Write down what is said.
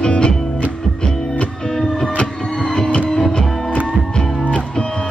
(no speech)